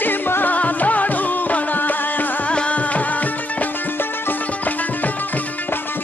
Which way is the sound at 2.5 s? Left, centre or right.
Left.